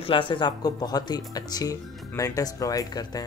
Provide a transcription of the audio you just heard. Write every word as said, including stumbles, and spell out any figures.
Classes आपको बहुत ही अच्छी मेंटर्स प्रोवाइड करते हैं।